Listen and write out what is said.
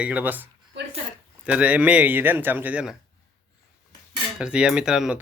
इकडे बस. तर मी हे द्या ना, चमचा द्या ना. तर ते या मित्रांनो.